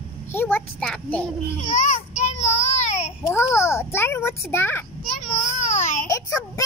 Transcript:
Hey, what's that thing? Look, there's more. Whoa, Clara, what's that? There's more. It's a